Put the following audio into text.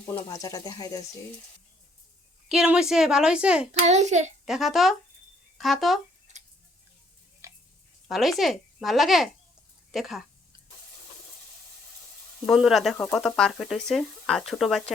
কোনো ভাজাটা দেখাই যাচ্ছে। কিরম হয়েছে? ভালো হয়েছে? ভালো হয়েছে। দেখা তো, খা তো, ভালো হয়েছে? ভাল লাগে? দেখা। বন্ধুরা দেখো কত পারফেক্ট হয়েছে। আর ছোট বাচ্চা।